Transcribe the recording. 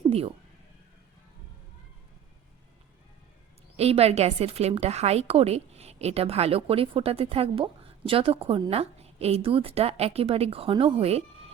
দিও। এইবার গ্যাসের ফ্লেমটা হাই করে এটা ভালো করে ফোটাতে থাকবো যতক্ষণ না এই দুধটা একেবারে ঘন হয়ে।